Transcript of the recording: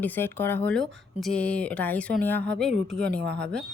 Decide করা হলো যে রাইসও নেওয়া হবে, রুটিও নেওয়া হবে।